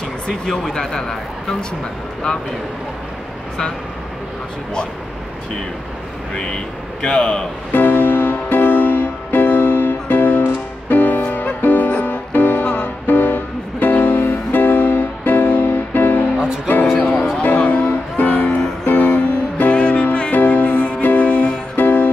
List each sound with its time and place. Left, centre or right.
0.3 s speech: centre
6.3 s speech: left
7.7 s music: left
17.0 s music: left
21.7 s music: left